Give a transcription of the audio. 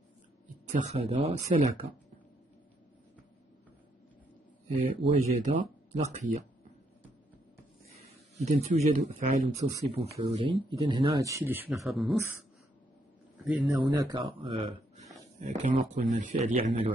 اتخذ، سلك، وجد، لقي. إذا توجد أفعال تنصب مفعولين. إذا هنا هادشي اللي شفنا في هذا النص، بأن هناك كما قلنا الفعل يعمل.